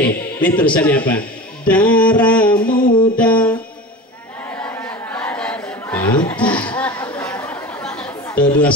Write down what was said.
Ini tulisannya apa? Darah muda. Apa? Tuh, dua.